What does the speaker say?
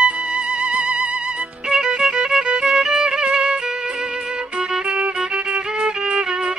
(no speech)